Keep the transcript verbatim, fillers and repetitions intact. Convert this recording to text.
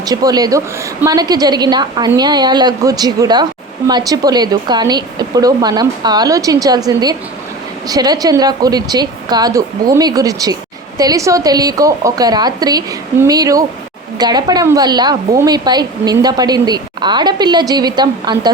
మర్చిపోలేదు. మనకి జరిగిన అన్యాయాల గురించి కూడా మర్చిపోలేదు. కానీ ఇప్పుడు మనం ఆలోచించాల్సింది శరత్చంద్ర గురించి కాదు, భూమి గురించి. తెలుసో తెలియకో ఒక రాత్రి మీరు గడపడం వల్ల భూమిపై నిందపడింది. ఆడపిల్ల జీవితం అంత.